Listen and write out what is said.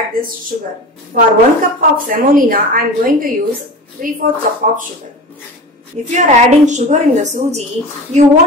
Add this sugar. For 1 cup of semolina, I am going to use 3/4 cup of sugar. If you are adding sugar in the sooji, you won't